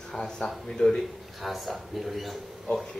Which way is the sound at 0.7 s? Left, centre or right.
Centre.